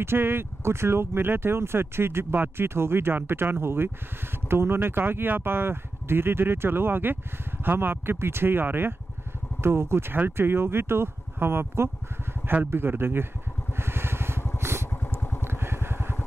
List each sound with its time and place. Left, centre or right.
0.0 s speech: right
13.7 s vehicle: right